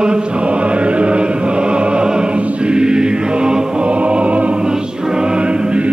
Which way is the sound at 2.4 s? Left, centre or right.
Right.